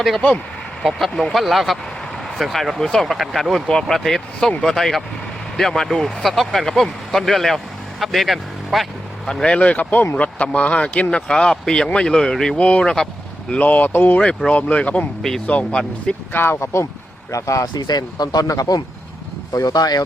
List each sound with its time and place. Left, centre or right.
0.8 s speech: centre
3.7 s speech: centre
9.2 s speech: centre
13.5 s speech: left
14.2 s speech: centre
16.3 s speech: left
17.3 s speech: left
18.3 s speech: left